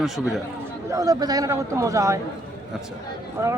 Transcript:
সুবিধা? সুবিধা হলে বেচাকেনাটা করতে মজা হয়। আচ্ছা। মনে করো।